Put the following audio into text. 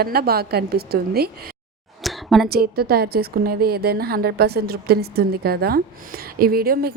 కన్నా బాగా కనిపిస్తుంది. మనం చేతితో తయారు చేసుకునేది ఏదైనా 100% తృప్తినిస్తుంది కదా. ఈ వీడియో మీకు.